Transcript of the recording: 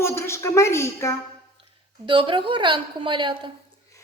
Подружка Марійка. Доброго ранку, малята!